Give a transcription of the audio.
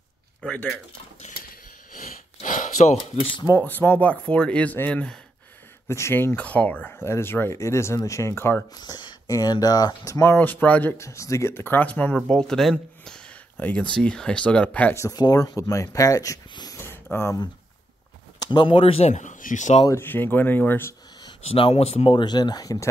Right there. So the small block Ford is in the chain car. That is right. It is in the chain car. And tomorrow's project is to get the crossmember bolted in. You can see I still got to patch the floor with my patch. But motor's in. She's solid. She ain't going anywhere. So now once the motor's in, I can